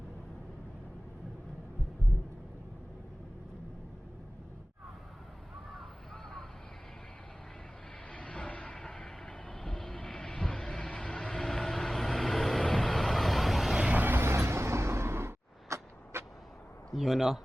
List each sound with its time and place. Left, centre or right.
8.1 s vehicle: centre
13.9 s vehicle: right
16.9 s speech: centre